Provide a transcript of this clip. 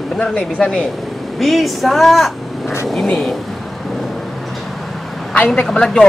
Bener nih, bisa nih. Bisa. Nah, gini. Aing teh kebelet.